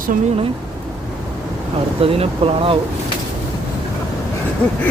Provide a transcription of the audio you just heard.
വീണ് അടുത്തതിനെപ്പോഴാണാവും.